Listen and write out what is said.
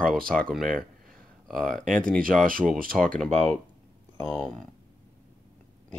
Carlos Takam there. Anthony Joshua was talking about.